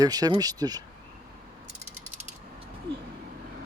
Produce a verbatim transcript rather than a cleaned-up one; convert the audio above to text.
Gevşemiştir.